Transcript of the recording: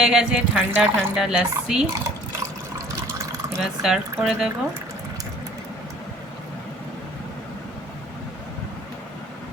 হয়ে গেছে ঠান্ডা ঠান্ডা লাস্সি। এবার সার্ভ করে দেব।